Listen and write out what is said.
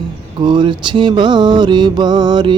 ঘুরছে বারে বারে।